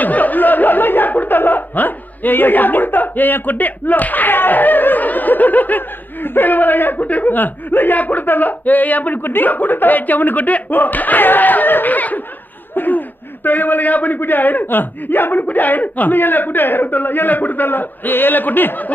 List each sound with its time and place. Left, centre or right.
0.0 s speech: left